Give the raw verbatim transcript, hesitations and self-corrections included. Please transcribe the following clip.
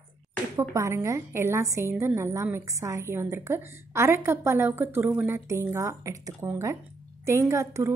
இப்போ பாருங்கள், எல்லாம் சேர்ந்து நல்லா மிக்ஸ் ஆகி வந்திருக்கு. அரை கப் அளவுக்கு துருவின தேங்காய் எடுத்துக்கோங்க. தேங்காய் துரு.